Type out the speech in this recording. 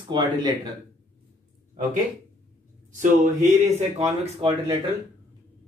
Quadrilateral. Okay, so here is a convex quadrilateral.